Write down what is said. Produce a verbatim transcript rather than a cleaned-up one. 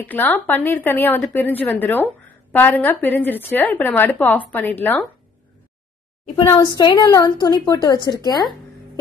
பன்னீர் தனியா வந்து பிரிஞ்சு வந்துடும். பாருங்க, பிரிஞ்சிருச்சு. இப்போ நம்ம அடுப்பு ஆஃப் பண்ணிடலாம். இப்போ நான் ஒரு ஸ்ட்ரெயினர்ல வந்து துணி போட்டு வச்சிருக்கேன்.